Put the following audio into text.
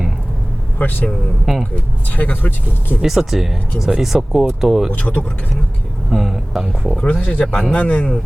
훨씬 그 차이가 솔직히 있긴 있었지. 있긴 그래서 있었고 또 뭐 저도 그렇게 생각해요. 않고. 그리고 사실 이제 만나는.